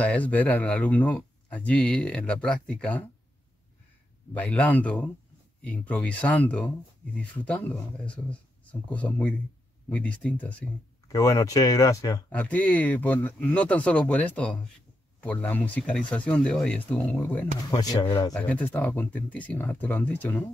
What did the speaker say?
Es ver al alumno allí en la práctica, bailando, improvisando y disfrutando. Eso son cosas muy, muy distintas, sí. Qué bueno, che, gracias. A ti, no tan solo por esto, por la musicalización de hoy, estuvo muy buena. Muchas gracias. La gente estaba contentísima, te lo han dicho, ¿no?